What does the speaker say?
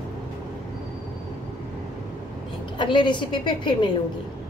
अगले रेसिपी पे फिर मिलूंगी।